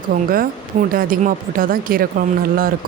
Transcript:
பூண்டு அதிகமாக போட்டால் தான் கீரை குழம்பு நல்லாயிருக்கும்.